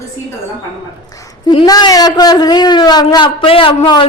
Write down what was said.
சீன்றதெல்லாம் பண்ண மாட்டேன். இன்னும் எனக்கு ஒரு லீவ் விடுவாங்க. அப்பயே அம்மா.